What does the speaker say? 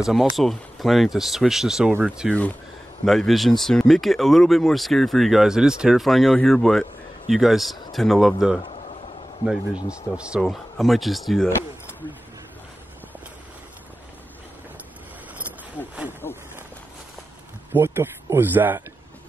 I'm also planning to switch this over to night vision soon. Make it a little bit more scary for you guys. It is terrifying out here, but you guys tend to love the night vision stuff, so I might just do that. What the was that?